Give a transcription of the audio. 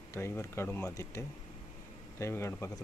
Driver கார்டும் மாற்றிட்டு driver card பக்கத்தில்.